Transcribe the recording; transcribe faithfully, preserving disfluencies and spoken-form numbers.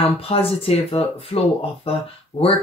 Um, positive uh, flow of uh, work.